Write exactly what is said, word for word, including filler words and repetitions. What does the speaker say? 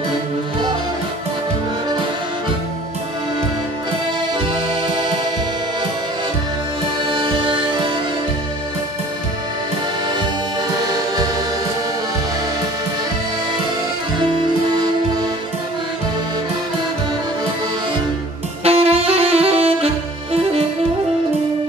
(no speech)